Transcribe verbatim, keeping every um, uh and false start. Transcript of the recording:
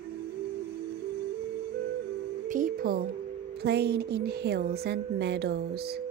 People playing in hills and meadows.